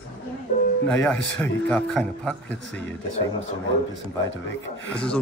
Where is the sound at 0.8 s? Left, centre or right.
Centre.